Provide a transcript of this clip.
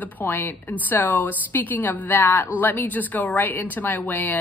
The point. And so speaking of that, let me just go right into my weigh-in.